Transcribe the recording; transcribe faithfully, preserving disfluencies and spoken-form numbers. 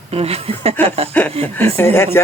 É.